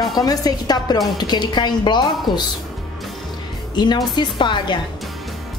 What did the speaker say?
Então, como eu sei que tá pronto, que ele cai em blocos e não se espalha.